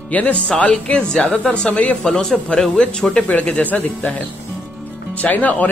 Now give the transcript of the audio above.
यानी साल के ज्यादातर समय ये फलों से भरे हुए छोटे पेड़ के जैसा दिखता है। चाइना।